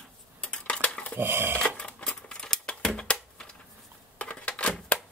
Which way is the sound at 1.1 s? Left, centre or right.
Right.